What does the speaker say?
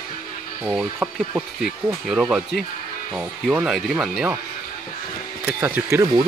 커피포트도 있고 여러가지 귀여운 아이들이 많네요. 140개를 모두.